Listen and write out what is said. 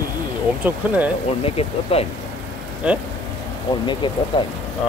엄청 크네. 오늘 몇 개 떴다, 입니다. 예? 오늘 몇 개 떴다, 입니다.